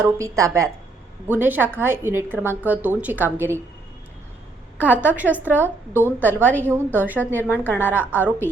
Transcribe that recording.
आरोपी ताब्यात. गुन्हे शाखा युनिट क्रमांक 2ची कामगिरी. घातक शस्त्र, दोन तलवारी घेऊन दहशत निर्माण करणारा आरोपी.